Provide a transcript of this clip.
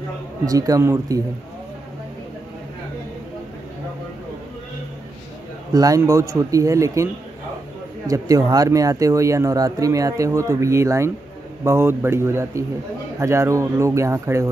जी का मूर्ति है। लाइन बहुत छोटी है, लेकिन जब त्यौहार में आते हो या नवरात्रि में आते हो तो ये लाइन बहुत बड़ी हो जाती है। हज़ारों लोग यहाँ खड़े हो।